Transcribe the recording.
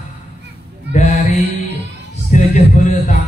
Dari sadhâjâ bhâlâ.